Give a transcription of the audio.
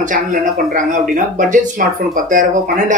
Channel என்ன பண்றாங்க அப்படின்னா budget smart phone 10,000 ரூபாய் 12,000.